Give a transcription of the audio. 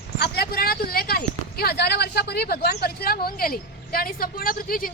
आपल्या पुराणात उल्लेख आहे की हजारो वर्षापूर्वी भगवान परशुराम होऊन गेले. त्यांनी संपूर्ण पृथ्वी.